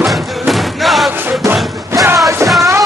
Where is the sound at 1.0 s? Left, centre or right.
Right.